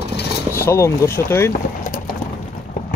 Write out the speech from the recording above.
Салон көрсөтөйүн.